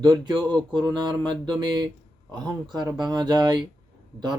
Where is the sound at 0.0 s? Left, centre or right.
Centre.